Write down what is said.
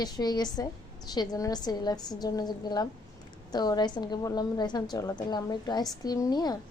শেষ হয়ে গেছে, সেজন্য সেরেলাক্সের জন্য গেলাম। তো রাইসানকে বললাম, রাইসান চলো তাহলে আমরা একটু আইসক্রিম নিয়ে।